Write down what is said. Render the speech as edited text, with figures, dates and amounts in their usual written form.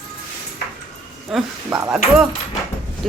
বাবা গো।